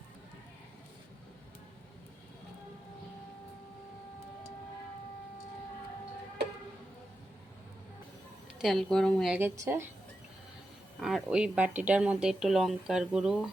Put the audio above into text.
তেল গরম হয়ে গেছে। আর ওই বাটিটার মধ্যে একটু লঙ্কার গুঁড়ো।